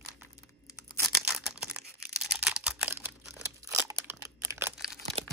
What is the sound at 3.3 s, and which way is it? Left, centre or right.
Crunch, centre.